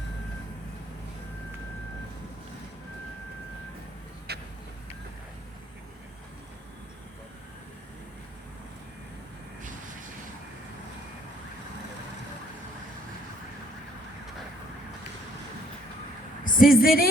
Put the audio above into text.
Sizleri